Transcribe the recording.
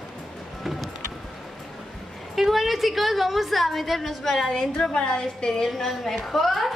Y bueno, chicos, vamos a meternos para adentro para despedirnos mejor.